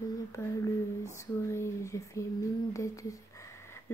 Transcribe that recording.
Pas le sourire, je fais mine d'être.